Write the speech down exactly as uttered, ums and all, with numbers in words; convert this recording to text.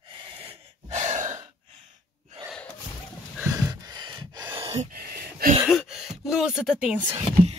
Nossa, tá tenso.